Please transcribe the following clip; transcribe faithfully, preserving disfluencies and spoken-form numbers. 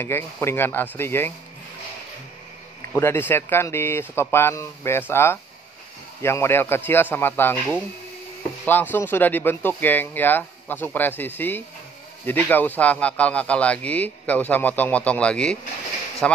Geng, kuningan asli, geng. Udah disetkan di stopan B S A yang model kecil sama tanggung. Langsung sudah dibentuk, geng, ya, langsung presisi. Jadi gak usah ngakal-ngakal lagi, gak usah motong-motong lagi. Sama.